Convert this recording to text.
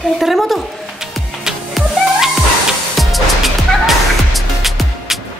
¡Terremoto!